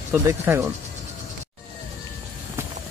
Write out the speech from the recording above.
তো দেখতে থাকুন।